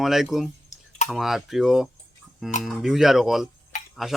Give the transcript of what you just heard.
আলাইকুম আমার প্রিয় ভিউজার অকল, আশা।